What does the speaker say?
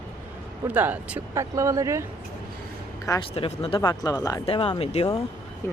Burada Türk baklavaları. Karşı tarafında da baklavalar devam ediyor.